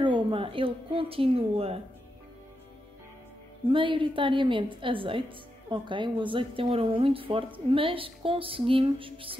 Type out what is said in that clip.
Aroma, ele continua maioritariamente azeite, ok? O azeite tem um aroma muito forte, mas conseguimos perceber.